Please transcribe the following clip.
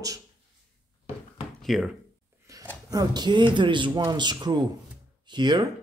Here. Okay, there is one screw here.